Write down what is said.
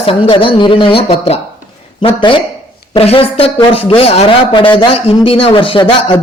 ಸಂಘದ ನಿರ್ಣಯ ಪತ್ರ. ಮತ್ತೆ ಪ್ರಶಸ್ತ ಕೋರ್ಸ್ಗೆ ಅರ್ಹ ಪಡೆದ ಹಿಂದಿನ ವರ್ಷದ.